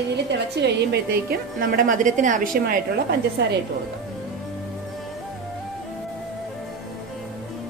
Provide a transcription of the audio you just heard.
രീതിയിൽ തിളച്ച് കഴിയുമ്പോഴത്തേക്കും നമ്മുടെ മധുരത്തിന് ആവശ്യമായിട്ടുള്ള പഞ്ചസാര ഇട്ട് കൊടുക്കാം.